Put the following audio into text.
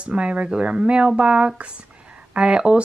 My regular mailbox. I also